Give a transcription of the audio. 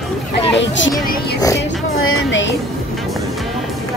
Leche. Y es que es como deben de ir.